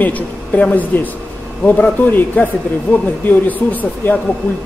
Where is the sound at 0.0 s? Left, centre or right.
Left.